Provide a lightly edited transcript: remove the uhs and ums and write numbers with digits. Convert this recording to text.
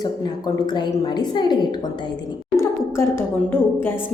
ಸೊಪ್ಪನ್ನ ಹಾಕ್ಕೊಂಡು ಗ್ರೈಂಡ್ ಮಾಡಿ ಸೈಡ್ಗೆ ಇಟ್ಕೊತಾ ಇದ್ದೀನಿ. ನಂತರ ಕುಕ್ಕರ್ ತೊಗೊಂಡು ಗ್ಯಾಸ್.